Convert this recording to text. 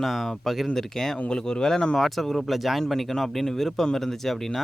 நான் பகிர்ந்திருக்கேன். உங்களுக்கு ஒரு வேளை நம்ம வாட்ஸ்அப் குரூப்பில் ஜாயின் பண்ணிக்கணும் அப்படின்னு விருப்பம் இருந்துச்சு அப்படின்னா.